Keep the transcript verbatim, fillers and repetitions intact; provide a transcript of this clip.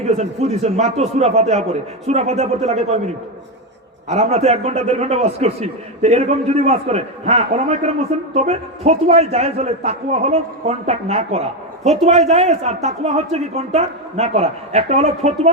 গেছেন, ফু দিছেন, মাত্র সূরা ফাতিহা পড়ে। সূরা ফাতিহা পড়তে লাগে কয় মিনিট? আর আমরা তো এক ঘন্টা দেড় ঘন্টা ওয়াজ করছি। তো এরকম যদি ওয়াজ করে, হ্যাঁ ওলামায়ে কেরাম বলছেন, তবে ফতোয়ায় জায়েজ হলে তাকওয়া হলো কন্টাক্ট না করা। ফতোয়ায় জায়েজ আর তাকওয়া হচ্ছে কি কন্টাক্ট না করা। একটা হলো ফতোয়া।